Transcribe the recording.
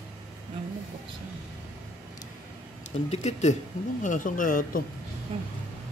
Ano, buksan. Ang dikit eh. Ano kaya? Saan kaya to?